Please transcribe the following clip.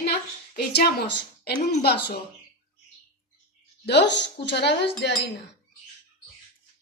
Echamos en un vaso 2 cucharadas de harina.